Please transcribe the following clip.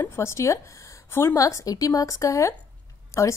First year full marks 80 marks का है और।